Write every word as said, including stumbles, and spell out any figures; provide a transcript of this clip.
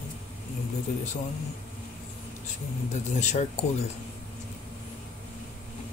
Yung Bluetooth is on. So, the, the Shark cooler.